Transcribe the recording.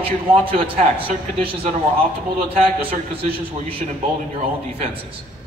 You'd want to attack, certain conditions that are more optimal to attack, or certain conditions where you should embolden your own defenses.